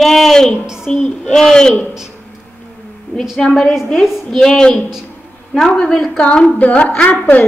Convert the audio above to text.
8. See, 8. Which number is this? 8. Now we will count the apples.